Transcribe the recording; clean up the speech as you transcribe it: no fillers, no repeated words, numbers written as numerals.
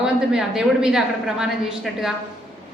భగవంతుని మీద, దేవుడి మీద అక్కడ ప్రమాణం చేసినట్టుగా.